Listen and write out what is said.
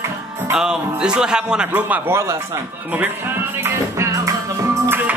This is what happened when I broke my bar last time. Come over here.